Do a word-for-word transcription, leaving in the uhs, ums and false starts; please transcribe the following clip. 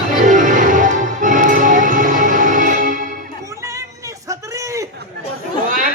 पुणेमनी सत्री.